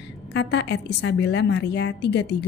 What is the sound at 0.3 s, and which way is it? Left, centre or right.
A woman's voice, left.